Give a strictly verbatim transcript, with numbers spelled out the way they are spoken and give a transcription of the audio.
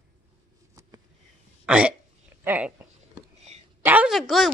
Alright. That was a good